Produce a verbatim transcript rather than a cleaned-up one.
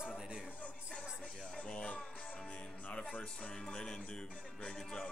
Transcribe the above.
That's what they do. That's, that's their job. Well, I mean, not a first string. They didn't do a very good job.